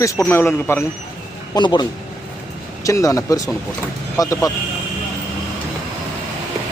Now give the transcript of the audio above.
Piece போடுமா? எவ்வளோ இருக்கு பாருங்கள். ஒன்று போடுங்க. சின்னது வேணாம், பெருசு ஒன்று போட்டுருங்க. பார்த்து பார்த்து.